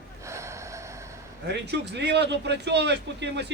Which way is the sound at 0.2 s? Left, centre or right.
Centre.